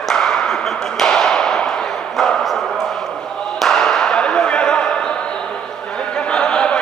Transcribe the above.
Challenge हो गया था।